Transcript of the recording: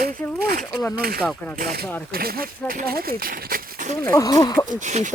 Ei se voisi olla noin kaukana kyllä saari, kun se sanoo, että kyllä heti tunnet. Oho, yksi.